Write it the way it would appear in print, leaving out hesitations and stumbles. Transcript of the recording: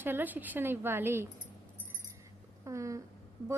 శిక్షణ ఇవ్వాలి.